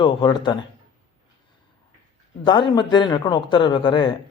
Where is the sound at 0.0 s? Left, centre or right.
Centre.